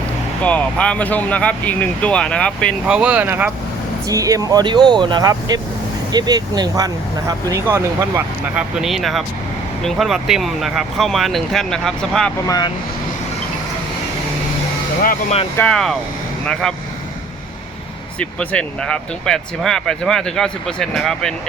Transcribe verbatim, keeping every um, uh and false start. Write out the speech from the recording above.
ก็พามาชมนะครับอีกหนึ่งตัวนะครับเป็น power นะครับ GM Audio นะครับ F FX หนึ่งพัน นะครับ ตัวนี้ก็ พัน วัตต์นะครับ ตัวนี้นะครับ พัน วัตต์เต็มนะครับ เข้ามา หนึ่ง แท่นนะครับ สภาพประมาณ สภาพประมาณ เก้า นะครับ สิบเปอร์เซ็นต์นะครับ ถึง แปดสิบห้า แปดสิบห้า ถึง เก้าสิบเปอร์เซ็นต์นะครับ เป็น